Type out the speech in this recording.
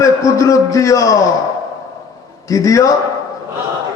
কুদরত দিয়া। কি দিয়া?